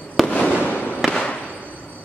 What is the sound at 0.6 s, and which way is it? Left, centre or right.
Fireworks, left.